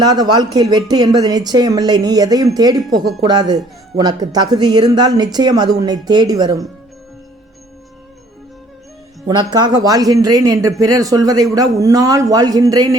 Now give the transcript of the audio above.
இல்லாத வாழ்க்கையில் வெற்றி என்பது நிச்சயமில்லை. நீ எதையும் தேடி போகக்கூடாது. உனக்கு தகுதி இருந்தால் நிச்சயம் அது உன்னை தேடி வரும். உனக்காக வாழ்கின்றேன் என்று பிறர் சொல்வதை விட உன்னால் வாழ்கின்றேன்.